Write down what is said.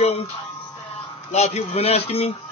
A lot of people have been asking me.